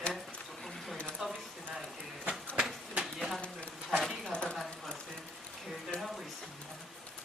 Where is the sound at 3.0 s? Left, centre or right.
Centre.